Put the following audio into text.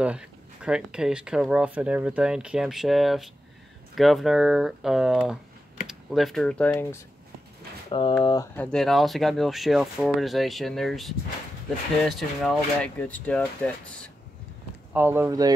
The crankcase cover off and everything, camshaft, governor, lifter things. And then I also got a little shelf for organization. There's the piston and all that good stuff that's all over there.